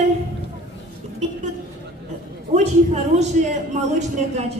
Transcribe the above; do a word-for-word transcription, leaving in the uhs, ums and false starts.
Очень хорошее молочное качество.